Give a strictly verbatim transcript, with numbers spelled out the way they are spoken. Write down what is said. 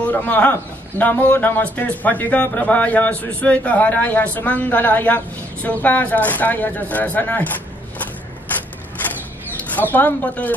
नमः। नमो नमस्ते स्फटिक प्रभाय सुश्वेतहराय सुमंगलाय सुपाशास्ताय च सनाय अपां पतये।